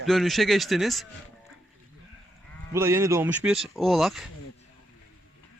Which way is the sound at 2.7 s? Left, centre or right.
Centre.